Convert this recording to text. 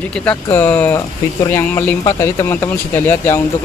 Jadi kita ke fitur yang melimpah tadi teman-teman sudah lihat ya, untuk